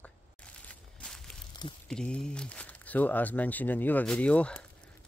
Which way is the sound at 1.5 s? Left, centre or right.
Centre.